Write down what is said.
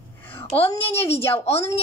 On mnie nie widział, on mnie